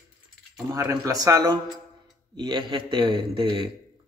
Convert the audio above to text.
Vamos a reemplazarlo y es este de